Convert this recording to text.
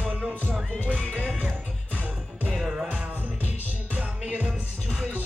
No time for waiting. Get around. Syndication got me another situation.